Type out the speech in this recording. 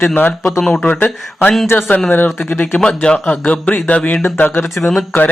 41 വോട്ടുമായിട്ട് അഞ്ചാം സ്ഥാനം നിലനിർത്തിയിരിക്കുമ്പോൾ ഗബ്രി ഇതാ വീണ്ടും തകർച്ചയിൽ നിന്ന്.